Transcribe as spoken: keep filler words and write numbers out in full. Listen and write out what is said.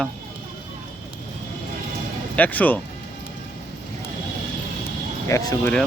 একশো একশো করে।